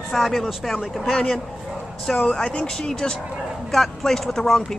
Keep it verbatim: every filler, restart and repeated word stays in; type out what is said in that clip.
Fabulous family companion. So I think she just got placed with the wrong people.